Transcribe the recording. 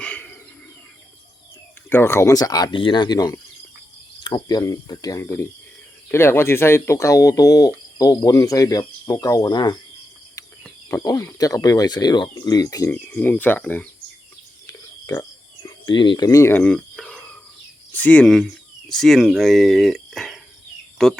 แต่ว่าข้าวมันสะอาดดีนะพี่น้อง เฮาเปลี่ยนตะแกรงตัวนี้ ทีแรกว่าสิใส่ตัวเก่า ตัวบนใส่แบบตัวเก่านะ พัด โอ้ย จักเอาไปไว้ไสดอก รื้อทิ้งมุ่นซะนะ ก็ปีนี้ก็มีอันซีลไอ้ตัว